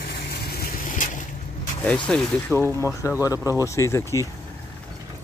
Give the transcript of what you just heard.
É isso aí, deixa eu mostrar agora pra vocês aqui.